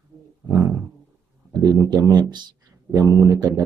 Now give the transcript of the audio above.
Ada Nokia Maps yang menggunakan.